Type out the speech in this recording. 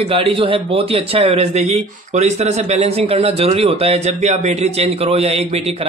गाड़ी जो है बहुत ही अच्छा एवरेज देगी। और इस तरह से बैलेंसिंग करना जरूरी होता है जब भी आप बैटरी चेंज करो या एक बैटरी खराब।